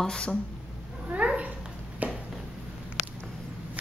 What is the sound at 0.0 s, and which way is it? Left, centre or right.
Speech, centre.